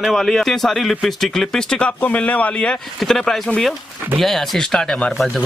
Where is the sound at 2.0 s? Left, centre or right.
Centre.